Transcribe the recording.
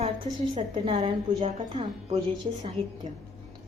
अर्थ श्री सत्यनारायण पूजा कथा, पूजेचे साहित्य.